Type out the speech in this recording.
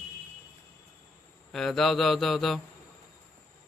হ্যাঁ, দাও দাও দাও দাও।